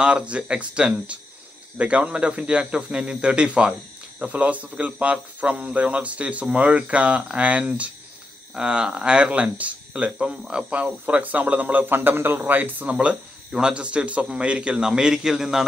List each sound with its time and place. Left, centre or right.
0.0 s a man's voice: centre
12.9 s a man's voice: right